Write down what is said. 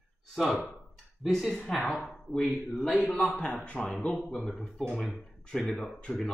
So this is how we label up our triangle when we're performing trigonometry.